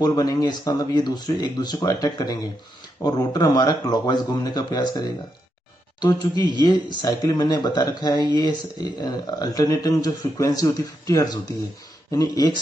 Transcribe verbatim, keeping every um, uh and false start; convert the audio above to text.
पोल बनेंगे, इसका मतलब ये दूसरे एक दूसरे को अट्रैक्ट करेंगे और रोटर हमारा क्लॉकवाइज घूमने का प्रयास करेगा। तो चूंकि ये साइकिल मैंने बता रखा है, ये अल्टरनेटिंग जो फ्रीक्वेंसी होती है फिफ्टी हर्ट्ज होती है, यानी एक।